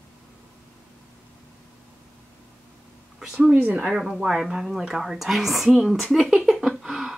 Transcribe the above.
For some reason, I don't know why, I'm having like a hard time seeing today.